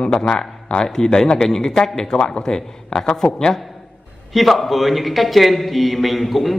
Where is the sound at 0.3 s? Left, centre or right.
Centre.